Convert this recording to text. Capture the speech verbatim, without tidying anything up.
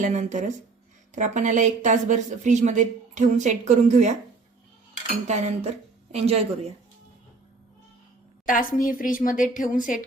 नंतरच तर आपण याला एक तासभर फ्रीजमध्ये ठेवून सेट करून घेऊया आणि त्यानंतर एन्जॉय करूया. तास मी हे फ्रीजमध्ये ठेवून सेट.